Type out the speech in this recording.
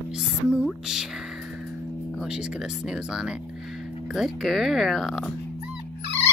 Smooch. Oh, she's gonna snooze on it. Good girl.